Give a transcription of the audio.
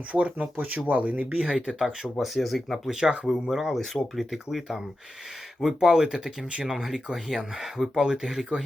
Комфортно почували. Не бігайте так, щоб у вас язик на плечах, ви вмирали, соплі текли там. Ви палите таким чином глікоген. Ви палите глікоген.